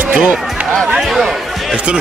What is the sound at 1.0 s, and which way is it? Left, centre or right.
Speech, centre.